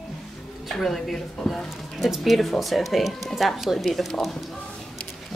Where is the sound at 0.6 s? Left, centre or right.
Centre.